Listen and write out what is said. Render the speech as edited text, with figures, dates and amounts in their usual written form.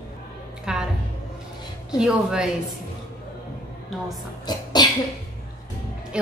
Cara, que ovo é esse? Nossa.